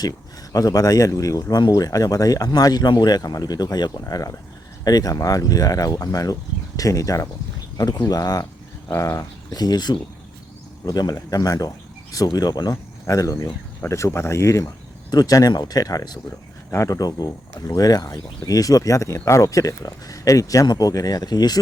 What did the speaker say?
ရှိဘူး။ဘာလို့ဆိုဘာသာရေးကလူတွေကိုလွှမ်းမိုးတယ်အဲကြောင့်ဘာသာရေးအမှားကြီးလွှမ်းမိုးတဲ့အခါမှာလူတွေဒုက္ခရောက်ကုန်တာအဲ့ဒါပဲ။အဲ့ဒီအခါမှာလူတွေကအဲ့ဒါကိုအမှန်လို့ထင်နေကြတာပေါ့။နောက်တစ်ခုကသခင်ယေရှုကိုဘယ်လိုပြောမလဲတမန်တော်ဆိုပြီးတော့ပေါ့နော်အဲ့ဒါလိုမျိုးတချို့ဘာသာရေးတွေမှာသူတို့ကျမ်းထဲမှာထည့်ထားတယ်ဆိုပြီးတော့ဒါကတော်တော်ကိုလွဲတဲ့ဟာကြီးပေါ့။သခင်ယေရှုကဘုရားသခင်သားတော်ဖြစ်တယ်ဆိုတော့အဲ့ဒီကျမ်းမပေါ်ခင်တည်းကသခင်ယေရှု။